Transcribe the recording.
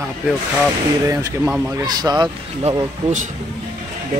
यहाँ पे वो खा पी रहे हैं उसके मामा के साथ, लव कुश।